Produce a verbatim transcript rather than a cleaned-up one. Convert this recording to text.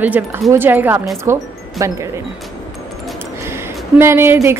जब हो जाएगा आपने इसको बंद कर देना है। मैंने देख।